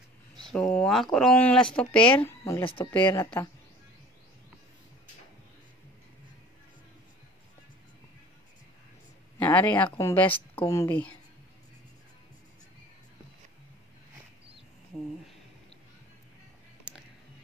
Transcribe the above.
So ako rong last to pair, mag last to pair na ta. Naari akong best kombi.